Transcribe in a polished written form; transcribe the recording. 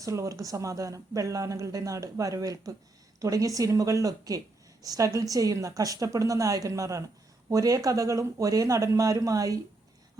ഉള്ളവർക്ക് സമാധാനം, വെള്ളാനകളുടെ നാട്, വരവേൽപ്പ് തുടങ്ങിയ സിനിമകളിലൊക്കെ സ്ട്രഗിൾ ചെയ്യുന്ന, കഷ്ടപ്പെടുന്ന നായകന്മാരാണ്. ഒരേ കഥകളും ഒരേ നടന്മാരുമായി.